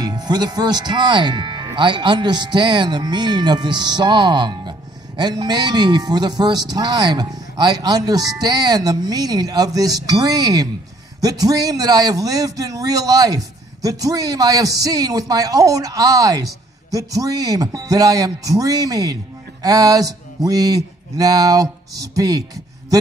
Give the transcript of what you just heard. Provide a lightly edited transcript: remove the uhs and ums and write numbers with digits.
For the first time, I understand the meaning of this song. And maybe for the first time, I understand the meaning of this dream. The dream that I have lived in real life. The dream I have seen with my own eyes. The dream that I am dreaming as we now speak. The